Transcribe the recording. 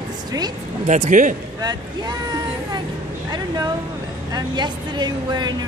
The street. That's good. But yeah, like, I don't know. Yesterday we were in a